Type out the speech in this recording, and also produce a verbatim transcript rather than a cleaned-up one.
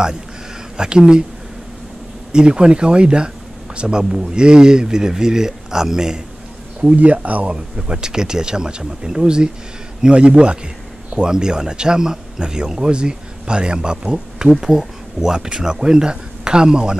Lakini ilikuwa ni kawaida kwa sababu yeye vile vile amekuja au amepelekwa tiketi ya Chama cha Mapinduzi. Ni wajibu wake kuwaambia wanachama na viongozi pale ambapo tupo, wapi tunakwenda, kama wana.